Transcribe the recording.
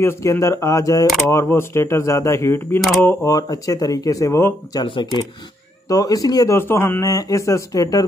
उसके अंदर आ जाए और वो स्टेटर ज़्यादा हीट भी ना हो और अच्छे तरीके से वो चल सके। तो इसलिए दोस्तों हमने इस स्टेटर।